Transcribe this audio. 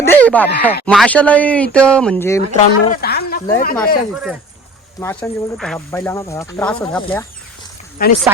दे बाबा माशाला इथं. म्हणजे मित्रांनो, लयच माशा इथं. माशांचे म्हणजे थोडा बैलांना थोडा त्रास होता आपल्या आणि.